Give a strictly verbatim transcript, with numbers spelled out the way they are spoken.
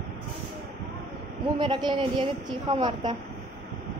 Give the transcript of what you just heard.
मुंह में रख लेने दिया तो चीखा मारता।